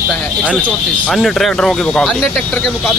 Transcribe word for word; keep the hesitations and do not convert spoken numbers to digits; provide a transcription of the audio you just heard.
है एक सौ चौंतीस अन्य ट्रैक्टरों के मुकाबले। अन्य ट्रैक्टर के मुकाबले।